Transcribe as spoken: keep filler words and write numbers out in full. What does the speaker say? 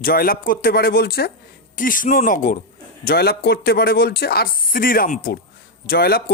জয়লাভ করতে পারে বলছে, কৃষ্ণনগর জয়লাভ করতে পারে বলছে, আর শ্রীরামপুর জয়লাভ।